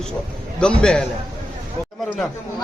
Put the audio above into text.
ગમે એને. તમારું નામ?